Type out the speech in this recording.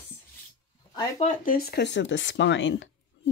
I bought this because of the spine.